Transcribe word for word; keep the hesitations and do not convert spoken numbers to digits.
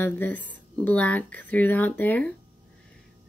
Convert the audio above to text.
This black throughout there.